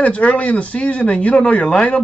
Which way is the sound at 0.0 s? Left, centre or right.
Centre.